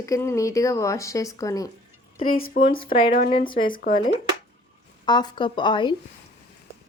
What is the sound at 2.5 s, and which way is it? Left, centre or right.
Speech, left.